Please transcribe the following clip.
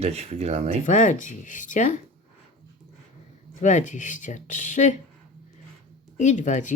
Dać wygranej. 20, 23 i 20.